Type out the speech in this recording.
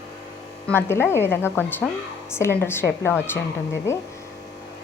మధ్యలో ఈ విధంగా కొంచెం సిలిండర్ షేప్లో వచ్చి ఉంటుంది ఇది.